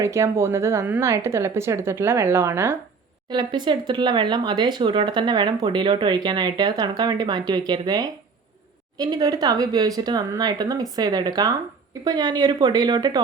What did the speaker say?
ഒഴിക്കാൻ പോകുന്നത് നന്നായിട്ട് തിളപ്പിച്ചെടുത്തിട്ടുള്ള വെള്ളമാണ്. തിളപ്പിച്ചെടുത്തിട്ടുള്ള വെള്ളം അതേ ചൂടോടെ തന്നെ വേണം പൊടിയിലോട്ട് ഒഴിക്കാനായിട്ട്. അത് തണുക്കാൻ വേണ്ടി മാറ്റി വയ്ക്കരുതേ. ഇനി ഇതൊരു തവി ഉപയോഗിച്ചിട്ട് നന്നായിട്ടൊന്ന് മിക്സ് ചെയ്തെടുക്കാം. ഇപ്പോൾ ഞാൻ ഈ ഒരു പൊടിയിലോട്ട്